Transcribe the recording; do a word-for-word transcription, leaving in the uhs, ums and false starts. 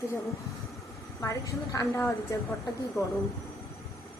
যাবো। বাইরে কি সুন্দর ঠান্ডা হাওয়া দিচ্ছে, আর ঘরটা কি গরম।